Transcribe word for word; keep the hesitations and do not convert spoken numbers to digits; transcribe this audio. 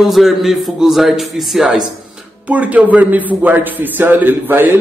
Os vermífugos artificiais? Porque o vermífugo artificial ele vai